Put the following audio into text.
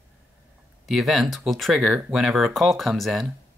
The event will trigger whenever a call comes in.